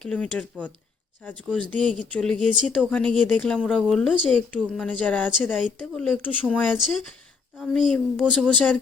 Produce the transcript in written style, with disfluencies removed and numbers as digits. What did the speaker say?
Kilometre পথ সাজগোজ দিয়ে চলে গিয়েছি। তো ওখানে গিয়ে দেখলাম ওরা বললো যে একটু মানে যারা আছে দায়িত্বে বললো একটু সময় আছে। তো আমি বসে বসে আর।